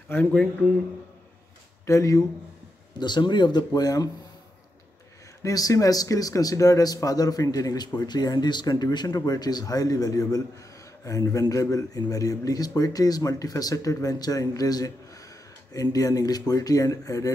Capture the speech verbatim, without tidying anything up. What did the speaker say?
I am going to tell you the summary of the poem. Nissim Ezekiel is considered as father of Indian English poetry, and his contribution to poetry is highly valuable and venerable invariably. His poetry is multifaceted venture enriched Indian English poetry and added.